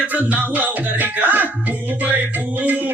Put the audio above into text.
नाव अवघारी का? बाई.